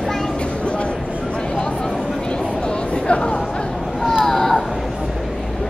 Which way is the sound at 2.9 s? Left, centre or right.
Left.